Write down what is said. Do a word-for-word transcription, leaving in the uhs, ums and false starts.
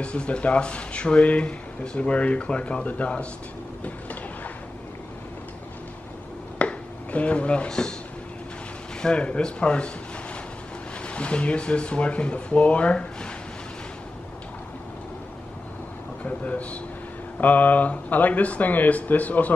This is the dust tray. This is where you collect all the dust. Okay, what else? Okay, this part, you can use this to work in the floor. Look at this. Uh, I like this thing is this also